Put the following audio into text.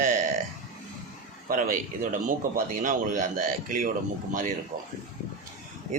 பறவை. இதோட மூக்கை பார்த்தீங்கன்னா உங்களுக்கு அந்த கிளியோட மூக்கு மாதிரி இருக்கும்.